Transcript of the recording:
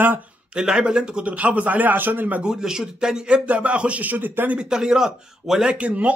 اللعيبة اللي انت كنت بتحافظ عليها عشان المجهود للشوط الثاني. ابدا بقى خش الشوط الثاني بالتغييرات، ولكن.